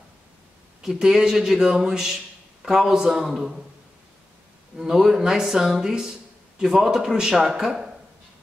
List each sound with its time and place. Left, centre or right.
0.8 s speech: centre
4.7 s speech: centre